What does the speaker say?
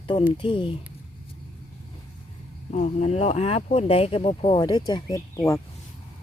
ต้นที่ ออกนั้นเลาะหาโพ่นใดก็บ่พอเด้อจ้ะเห็ดปวก